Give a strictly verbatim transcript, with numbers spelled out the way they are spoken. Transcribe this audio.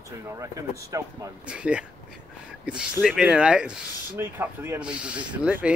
Platoon, I reckon, in stealth mode. Yeah. You slip in and out. Sneak up to the enemy position. Slip in.